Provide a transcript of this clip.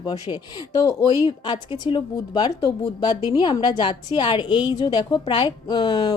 বসে। তো ওই আজকে ছিল বুধবার, তো বুধবার দিনই আমরা যাচ্ছি। আর এই যে দেখো প্রায়